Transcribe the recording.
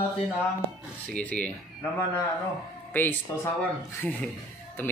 Natin ang Sige, sige. Laman na ano, Paste. Sausawan.